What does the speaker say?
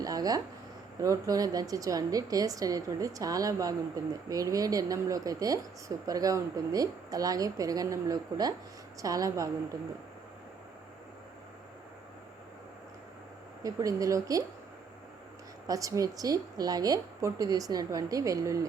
ఇలాగా రోట్లోనే దంచి చూడండి, టేస్ట్ అనేటువంటిది చాలా బాగుంటుంది. వేడివేడి అన్నంలోకి అయితే సూపర్గా ఉంటుంది. అలాగే పెరుగన్నంలో కూడా చాలా బాగుంటుంది. ఇప్పుడు ఇందులోకి పచ్చిమిర్చి అలాగే పొట్టు తీసినటువంటి వెల్లుల్లి.